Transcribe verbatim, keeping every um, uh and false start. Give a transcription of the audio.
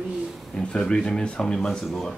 In February, that means how many months ago? Ah?